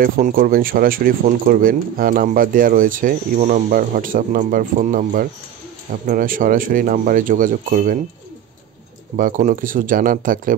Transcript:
Phone করবেন, সরাসরি phone করবেন। নাম্বার দেওয়া রয়েছে, imo number, WhatsApp number, phone number. আপনারা সরাসরি নাম্বারে যোগাযোগ করবেন বা কোনো কিছু জানার থাকলে।